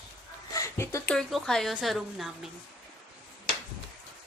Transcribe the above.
Itutour ko kayo sa room namin.